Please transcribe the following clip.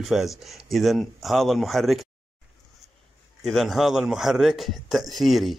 التلفاز. إذا هذا المحرك تأثيري.